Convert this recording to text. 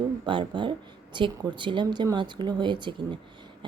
বারবার চেক করছিলাম যে মাছগুলো হয়েছে কিনা।